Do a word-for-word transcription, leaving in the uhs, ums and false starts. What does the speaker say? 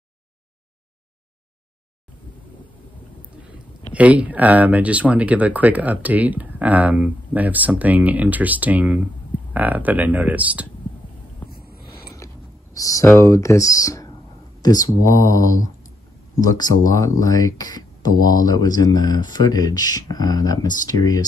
Hey, um, I just wanted to give a quick update. Um, I have something interesting uh, that I noticed. So this, this wall looks a lot like the wall that was in the footage, uh, that mysterious